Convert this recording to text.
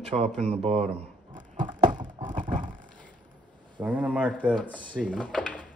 Top and the bottom. So I'm going to mark that C.